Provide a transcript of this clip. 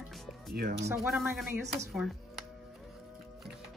Yeah. So what am I going to use this for?